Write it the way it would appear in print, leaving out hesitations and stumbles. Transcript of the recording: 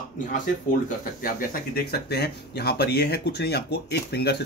यहाँ से फोल्ड कर सकते हैं। आप जैसा कि देख सकते हैं यहाँ पर ये है, कुछ नहीं, आपको एक फिंगर से।